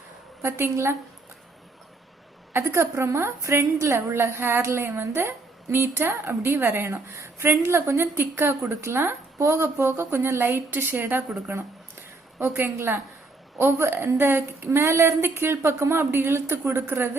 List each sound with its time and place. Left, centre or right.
0.4 s a woman's voice: right
2.5 s a woman's voice: right